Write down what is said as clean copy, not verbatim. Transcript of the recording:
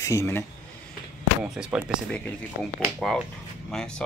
Firme, né? Bom, vocês podem perceber que ele ficou um pouco alto, mas é só.